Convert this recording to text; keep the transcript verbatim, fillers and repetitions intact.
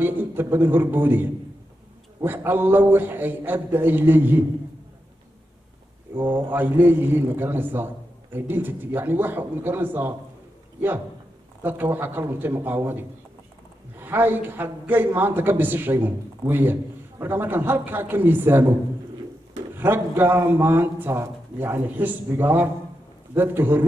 Inta badan horboodaya wax alla wax ay abda ay leeyihiin oo ay leeyihiin, ma garanaysaa, identity, yani waxa, ma garanaysaa, ya dadka waxaa ka luntay muqaawamadii. Maxay xaggay maanta ka bisishay un weeyaan. Marka markaan halkaa ka miisaamo raggaa maanta, yani xisbigaa dadka hor.